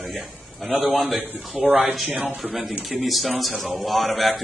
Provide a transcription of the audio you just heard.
Yeah. Another one, the chloride channel, preventing kidney stones, has a lot of active.